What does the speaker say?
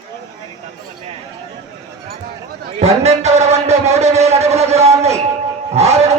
12వ round 3000 అడుగుల దూరాన్ని 6.